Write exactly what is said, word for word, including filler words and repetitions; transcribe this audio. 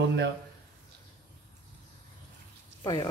นแล้ว ปล่อย